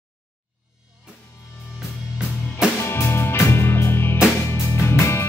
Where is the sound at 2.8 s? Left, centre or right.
Left.